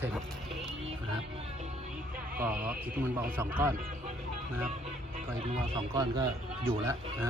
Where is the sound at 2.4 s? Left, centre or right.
Centre.